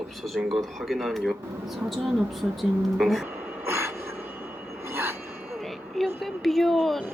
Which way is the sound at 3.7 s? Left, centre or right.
Right.